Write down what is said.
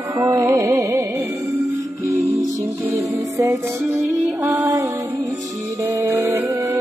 花，今生今世只爱你一个。